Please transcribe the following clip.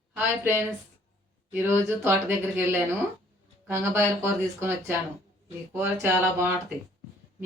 Hi friends, ఈరోజు తోట దగ్గరికి వెళ్ళాను. గంగబాయల కూర తీసుకొని వచ్చాను. ఈ కూర చాలా బాగుంటుంది.